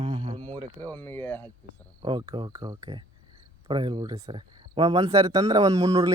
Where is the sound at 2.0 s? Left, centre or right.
Centre.